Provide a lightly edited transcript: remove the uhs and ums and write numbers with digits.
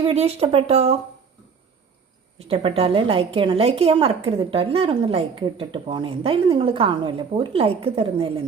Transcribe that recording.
Video ഇഷ്ടപ്പെട്ടോ? ഇഷ്ടപ്പെട്ടാൽ like ചെയ്യണം. ലൈക്ക് ചെയ്യാൻ മറക്കരുത് കേട്ടോ. എല്ലാവരും ഒന്ന് ലൈക്ക് ഇട്ടിട്ട് പോകണേ. എന്തായാലും നിങ്ങൾ കാണുമല്ലോ. അപ്പോൾ ഒരു ലൈക്ക് തരുന്നില്ല.